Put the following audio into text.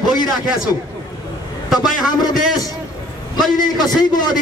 भोगिराखेका छौँ। तपाईँ हाम्रो देश कहिले कसैको।